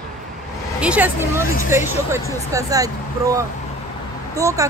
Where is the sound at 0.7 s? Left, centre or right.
Centre.